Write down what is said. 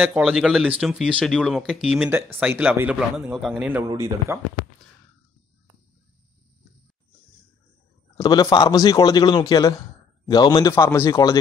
കോളേജുകളുടെ ലിസ്റ്റും ഫീസ് ഷെഡ്യൂളും ഒക്കെ കീമിന്റെ സൈറ്റിൽ അവൈലബിൾ ആണ്. നിങ്ങൾക്ക് അങ്ങനെയും ഡൗൺലോഡ് ചെയ്തെടുക്കാം. അതുപോലെ ഫാർമസി കോളേജുകൾ നോക്കിയാൽ ഗവൺമെൻറ് ഫാർമസി.